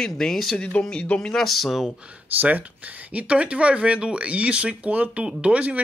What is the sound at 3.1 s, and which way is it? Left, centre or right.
Speech, right.